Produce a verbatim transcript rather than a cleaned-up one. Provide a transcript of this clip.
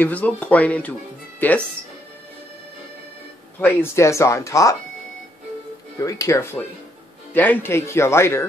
Invisible coin into this. Place this on top very carefully. Then take your lighter.